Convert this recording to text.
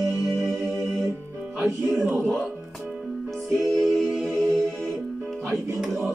ハイヒールの音は好き。タイピングの。